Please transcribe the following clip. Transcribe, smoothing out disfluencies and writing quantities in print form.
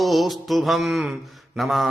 కౌస్తుభం.